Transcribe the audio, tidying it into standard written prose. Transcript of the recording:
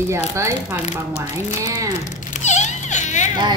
Bây giờ tới phần bà ngoại nha. Đây.